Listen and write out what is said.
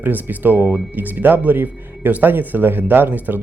В принципі, 100 XP даблерів. І останній — це легендарний.